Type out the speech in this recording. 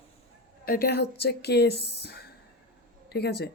এটা হচ্ছে কেস, ঠিক আছে।